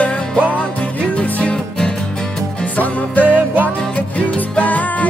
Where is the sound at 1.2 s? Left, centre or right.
Left.